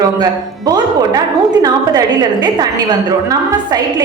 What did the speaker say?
போர் போட்டா 140 அடியில இருந்தே தண்ணி வந்துரும். நம்ம சைட்ல.